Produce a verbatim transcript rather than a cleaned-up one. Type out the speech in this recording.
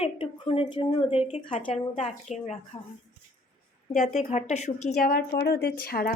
একটুক্ষণের জন্য ওদেরকে খাঁচার মধ্যে আটকেও রাখা হয়, যাতে ঘরটা শুকিয়ে যাওয়ার পরে ওদের ছাড়া।